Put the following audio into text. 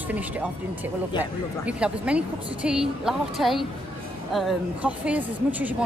Finished it off, didn't it? We lovely. Yeah, we lovely. You can have as many cups of tea, latte, coffees, as much as you want.